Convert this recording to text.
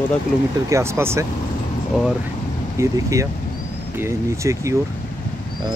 14 kilometre के आसपास है। और ये देखिए आप, ये नीचे की ओर।